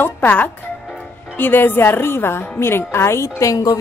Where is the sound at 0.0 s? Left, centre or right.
Left.